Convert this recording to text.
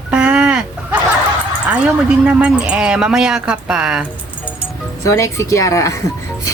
Pa. Ayaw mo din naman eh. Mamaya ka pa. So next si Kiara.